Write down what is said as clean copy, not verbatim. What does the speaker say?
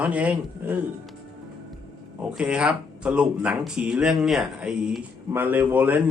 นั่นเองเออ โอเคครับ สรุปหนังผีเรื่องเนี่ย ไอ้ Malevolence.